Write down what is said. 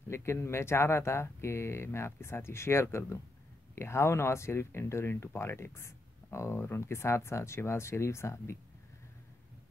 लेकिन मैं चाह रहा था कि मैं आपके साथ ये शेयर कर दूं कि how Nawaz Sharif enter into politics और उनके साथ साथ शहबाज शरीफ साहब भी।